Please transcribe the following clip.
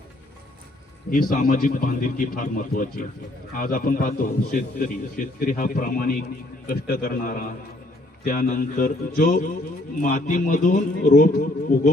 ही सामाजिक बांधिलकी फार महत्वाची आहे. आज आपण पाहतो शेतकरी हा प्रामाणिक कष्ट करणारा, त्यानंतर जो मातीमधून रोप उगवून.